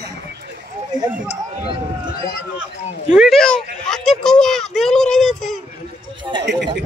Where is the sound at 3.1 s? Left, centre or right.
Centre.